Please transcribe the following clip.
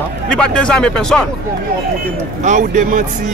Li pa t dezame pèsòn. An ou demanti.